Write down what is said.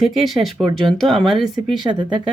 থেকে শেষ পর্যন্ত আমার রেসিপির সাথে থাকার।